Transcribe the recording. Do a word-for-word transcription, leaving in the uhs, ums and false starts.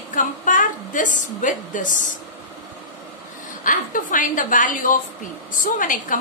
Compare this with this, I have to find the value of P. So when I